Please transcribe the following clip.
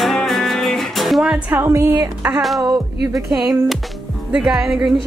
You want to tell me how you became the guy in the green